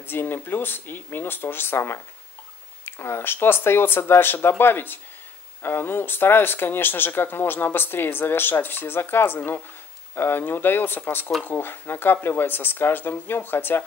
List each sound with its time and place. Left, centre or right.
0.0 s speech: left